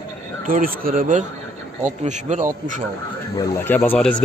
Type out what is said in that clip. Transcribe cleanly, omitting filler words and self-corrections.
441 61 66. Bo'ldi aka, bozoringiz.